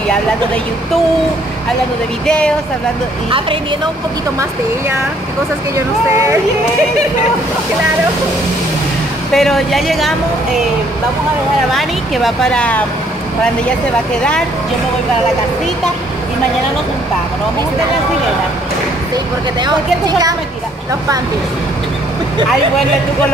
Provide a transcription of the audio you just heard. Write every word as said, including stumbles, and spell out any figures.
Hablando de YouTube, hablando de videos, hablando y aprendiendo un poquito más de ella, cosas que yo no sé. Claro. Pero ya llegamos, eh, vamos a dejar a Vani, que va para, para donde ella se va a quedar. Yo me voy para la casita y mañana nos juntamos. Nos vamos a juntar en la sirena. Sí, porque tengo cualquier cosa me tira. Los panties. Ahí vuelve tú con